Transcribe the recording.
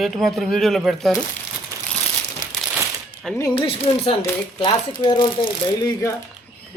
Rate మాత్రం వీడియోలో పెడతారు. అన్ని ఇంగ్లీష్ ప్రింట్స్ అండి. క్లాసిక్ వేర్ ఉంటాయి డైలీగా.